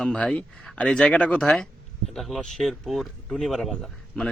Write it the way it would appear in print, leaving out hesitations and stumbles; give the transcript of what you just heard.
ভাই, আর এই জায়গাটা কোথায়? এটা হলো শেরপুর টুনিপাড়া বাজার। মানে।